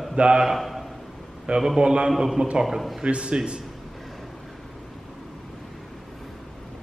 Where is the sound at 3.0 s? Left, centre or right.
Right.